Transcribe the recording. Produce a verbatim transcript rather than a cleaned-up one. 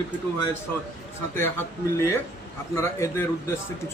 ফিটু ভাইয়ের সাথে হাত মিলিয়ে আপনারা এদের উদ্দেশ্যে কিছু।